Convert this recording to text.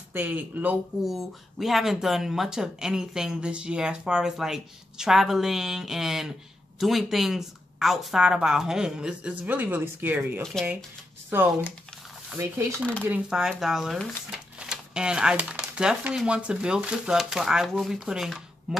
Stay local. We haven't done much of anything this year as far as like traveling and doing things outside of our home. It's really, really scary, okay? So vacation is getting $5, and I definitely want to build this up, so I will be putting more.